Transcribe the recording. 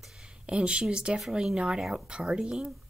And she was definitely not out partying.